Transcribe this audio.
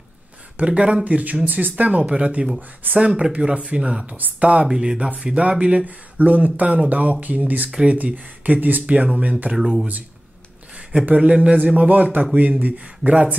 per garantirci un sistema operativo sempre più raffinato, stabile ed affidabile, lontano da occhi indiscreti che ti spiano mentre lo usi. E per l'ennesima volta quindi, grazie.